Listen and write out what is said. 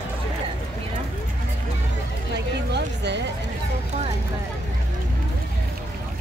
Trip, you know? Like, he loves it and it's so fun, but.